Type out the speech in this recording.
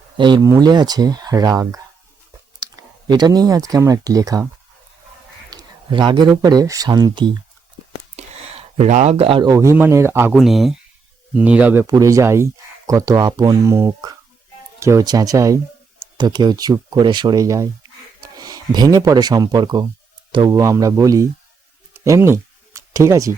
এর মূলে আছে রাগ। এটা নিয়েই আজকে আমরা একটি লেখা, রাগের ওপরে শান্তি। রাগ আর অভিমানের আগুনে নীরবে পুড়ে যায় কত আপন মুখ। কেউ চেঁচায় তো কেউ চুপ করে সরে যায়, ভেঙে পড়ে সম্পর্ক। তবুও আমরা বলি, এমনি ঠিক আছি।